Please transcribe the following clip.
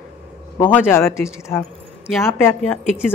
बहुत ज़्यादा टेस्टी था। यहाँ पे आप यहाँ एक चीज़।